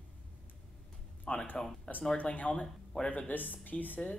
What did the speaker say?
On a cone. A snorkeling helmet, whatever this piece is.